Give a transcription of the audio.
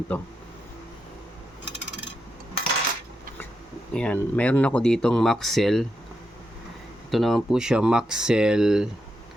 Ito. Ayan, meron ako ditong Maxell. Ito naman po siya, Maxell.